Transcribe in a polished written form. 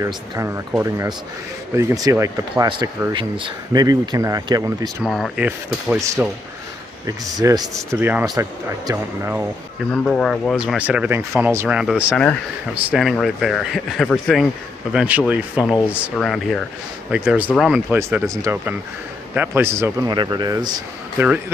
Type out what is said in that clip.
Here's the time I'm recording this, but you can see like the plastic versions. Maybe we can get one of these tomorrow if the place still exists. To be honest, I don't know. You remember where I was when I said everything funnels around to the center? I was standing right there. Everything eventually funnels around here. Like there's the ramen place that isn't open. That place is open, whatever it is. There.